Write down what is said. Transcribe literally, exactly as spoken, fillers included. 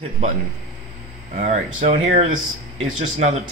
Hit button. Alright, so in here this is just another